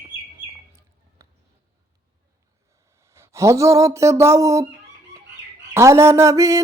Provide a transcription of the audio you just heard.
হযরতে দাউদ আলা নবী।